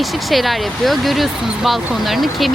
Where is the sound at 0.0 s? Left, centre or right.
Centre.